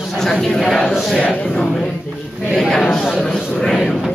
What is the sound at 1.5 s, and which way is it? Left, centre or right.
A man's voice, centre.